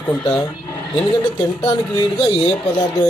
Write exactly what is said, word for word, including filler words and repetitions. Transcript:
ఎందుకంటే తినటానికి వీలుగా ఏ పదార్థం.